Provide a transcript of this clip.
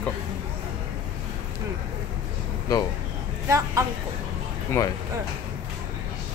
どう？ザ・あんこ。うまい。うん。